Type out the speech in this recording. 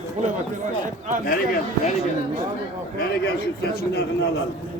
Beri gel, beri gel. Beri gel, şu saçındakini alalım.